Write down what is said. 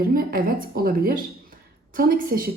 Mi? Evet, olabilir. Tan x eşittir.